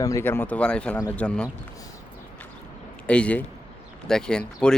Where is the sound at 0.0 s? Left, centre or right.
Centre.